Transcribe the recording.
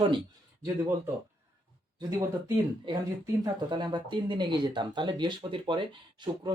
শনি। যদি বলতো 3, এখানে যদি 3 থাকতো তাহলে আমরা 3 দিন এগিয়ে যেতাম। তাহলে বৃহস্পতির পরে শুক্র।